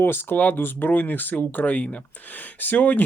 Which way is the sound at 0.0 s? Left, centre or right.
Left.